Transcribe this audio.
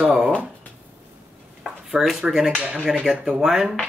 So first I'm gonna get the one.